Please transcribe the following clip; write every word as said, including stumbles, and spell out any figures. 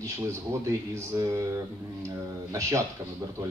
Дійшли згоди із е, м, е, нащадками Бертольда.